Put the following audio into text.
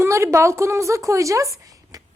Bunları balkonumuza koyacağız.